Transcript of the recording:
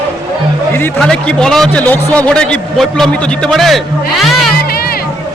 দিদি, তাহলে কি বলা হচ্ছে, লোকসভা ভোটে কি বৈপ্লব মিত্র জিততে পারে? হ্যাঁ।